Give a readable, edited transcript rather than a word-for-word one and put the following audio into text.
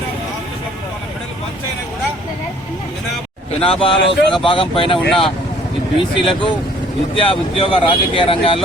రాష్ట్ర ప్రభుత్వాల మెడలు వంచైనా కూడా జనాభాలో సగభాగం పైన ఉన్న ఈ బీసీలకు విద్యా, ఉద్యోగ, రాజకీయ రంగాల్లో.